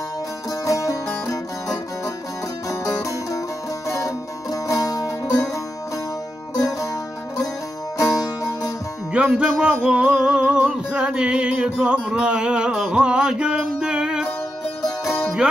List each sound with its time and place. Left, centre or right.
0.7 s music: left
8.0 s music: left
9.1 s music: centre
15.0 s music: left